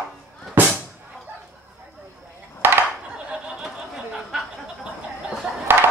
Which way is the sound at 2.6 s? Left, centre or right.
Right.